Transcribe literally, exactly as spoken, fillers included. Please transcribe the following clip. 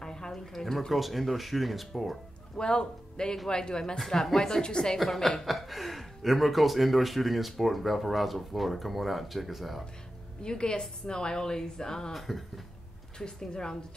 I highly encourage you. Emerald Coast Indoor Shooting and Sport. Well, there you go. I do. I messed it up. Why don't you say it for me? Emerald Coast Indoor Shooting and Sport in Valparaiso, Florida. Come on out and check us out. You guests know I always uh, twist things around.